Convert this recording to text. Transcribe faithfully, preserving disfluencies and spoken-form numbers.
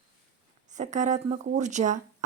सकारात्मक ऊर्जा.